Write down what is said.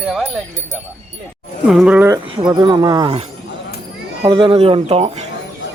நண்பர்களே, பார்த்தீங்கன்னா நம்ம அழுதா நதி வந்துட்டோம்.